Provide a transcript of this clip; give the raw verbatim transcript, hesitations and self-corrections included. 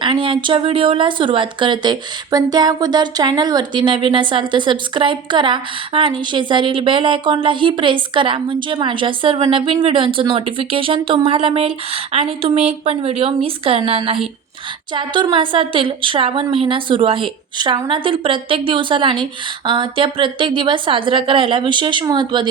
आणि आजच्या व्हिडिओला सुरुवात करते. पण त्या अगोदर चॅनलवरती नवीन असाल तर सबस्क्राईब करा आणि शेजारील बेल आयकॉनलाही प्रेस करा, म्हणजे माझ्या सर्व नवीन व्हिडिओंचं नोटिफिकेशन तुम्हाला मिळेल आणि तुम्ही एक पण व्हिडिओ मिस करणार नाही. चातुर्मासातील श्रावण महिना सुरू आहे. श्रावणातील प्रत्येक दिवसाला आणि त्या प्रत्येक दिवस साजरा करायला विशेष महत्त्व.